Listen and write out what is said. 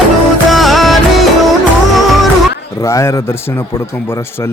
ರಾಯರ ದರ್ಶನ ಪಡ್ಕೊಂಡ್ ಬರೋಷ್ಟ್ರಲ್ಲಿ.